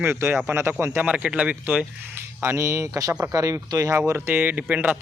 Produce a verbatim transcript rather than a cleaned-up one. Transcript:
मिळतोय. आपण आता कोणत्या मार्केटला विकतोय आणि कशा प्रकारे विकतोय ह्यावर ते डिपेंड राहतं.